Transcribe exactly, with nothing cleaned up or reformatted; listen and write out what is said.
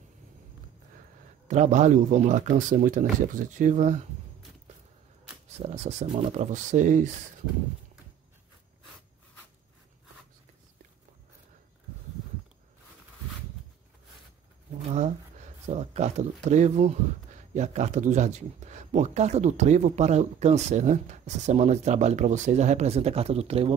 Trabalho, vamos lá, Câncer, muita energia positiva. Será essa semana para vocês. Vamos lá, essa é a carta do trevo e a carta do jardim. Bom, a carta do trevo para o Câncer, né? Essa semana de trabalho para vocês, ela representa a carta do trevo.